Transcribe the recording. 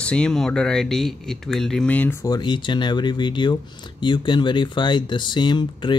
Same order ID, it will remain for each and every video. You can verify the same.